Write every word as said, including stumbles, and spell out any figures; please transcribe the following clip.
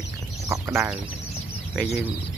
កក់ក្ដៅពេលយើង។